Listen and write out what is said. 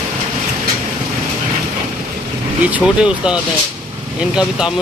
ये छोटे उस्ताद हैं, इनका भी।